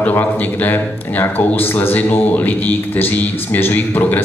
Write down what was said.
Někde nějakou slezinu lidí, kteří směřují k progresi.